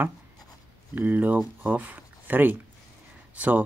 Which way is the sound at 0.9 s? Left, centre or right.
Right.